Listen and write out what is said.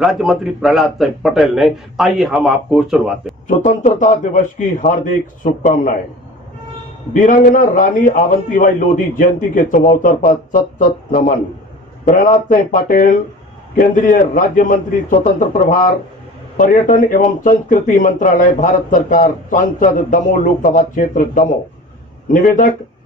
राज्य मंत्री प्रहलाद सिंह पटेल ने। आइए हम आपको सुनवाते हैं। स्वतंत्रता दिवस की हार्दिक शुभकामनाएं। वीरांगना रानी अवंतीबाई लोधी जयंती के शुभ अवसर पर सत सत नमन। प्रहलाद सिंह पटेल, केंद्रीय राज्य मंत्री, स्वतंत्र प्रभार, पर्यटन एवं संस्कृति मंत्रालय, भारत सरकार, सांसद दमोह लोकसभा क्षेत्र दमोह। निवेदक।